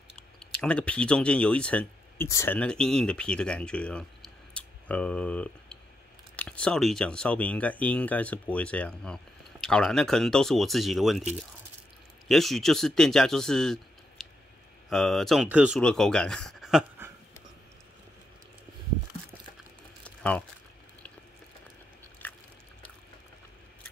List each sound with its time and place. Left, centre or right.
0.1 s speech: centre
12.3 s speech: centre
20.0 s crumpling: centre
22.2 s a sound: centre